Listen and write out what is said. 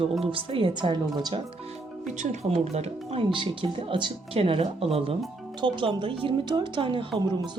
Olursa yeterli olacak. Bütün hamurları aynı şekilde açıp kenara alalım. Toplamda 24 tane hamurumuzu